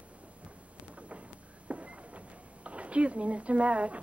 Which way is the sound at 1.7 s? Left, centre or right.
Right.